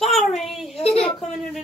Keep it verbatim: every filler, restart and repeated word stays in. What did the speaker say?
Sorry, I'm not coming here to.